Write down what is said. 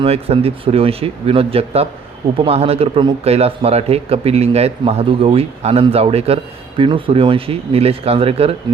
संदीप सूर्यवंशी, विनोद जगताप, उपमहानगर प्रमुख कैलास मराठे, कपिल लिंगायत, महादू गवळी, आनंद जावडेकर, पिनू सूर्यवंशी, निलेश कांजरेकर.